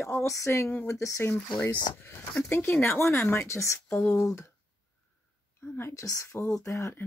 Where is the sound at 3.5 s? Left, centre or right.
Left.